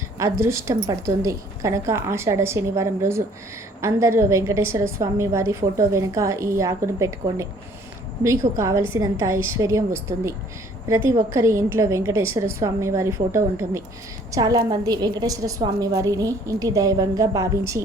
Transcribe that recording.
అదృష్టం పడుతుంది. కనుక ఆషాఢ శనివారం రోజు అందరూ వెంకటేశ్వర స్వామి వారి ఫోటో వెనుక ఈ ఆకును పెట్టుకోండి. మీకు కావలసినంత ఐశ్వర్యం వస్తుంది. ప్రతి ఒక్కరి ఇంట్లో వెంకటేశ్వర స్వామి వారి ఫోటో ఉంటుంది. చాలామంది వెంకటేశ్వర స్వామి వారిని ఇంటి దైవంగా భావించి.